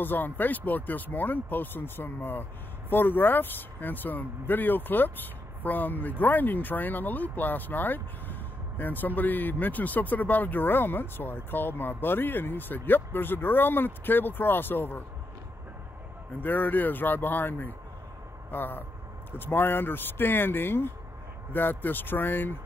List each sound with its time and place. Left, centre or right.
0.0 s speech: left
16.3 s speech: left